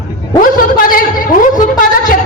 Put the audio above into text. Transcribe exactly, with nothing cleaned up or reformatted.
ऊस उत्पादक ऊस उत्पादक.